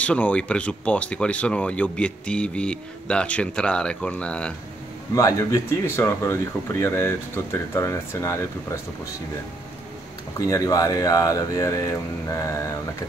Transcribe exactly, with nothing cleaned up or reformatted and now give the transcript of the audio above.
Sono i presupposti, quali sono gli obiettivi da centrare con... Ma gli obiettivi sono quello di coprire tutto il territorio nazionale il più presto possibile, quindi arrivare ad avere un, una